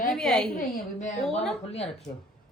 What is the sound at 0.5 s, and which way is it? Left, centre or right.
Speech, left.